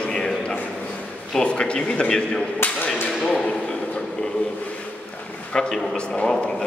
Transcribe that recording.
Там, то, с каким видом я сделал ход, да, или то, вот, как бы, как я его обосновал, там, да.